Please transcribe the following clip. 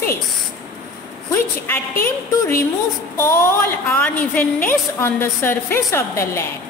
Which attempt to remove all unevenness on the surface of the land.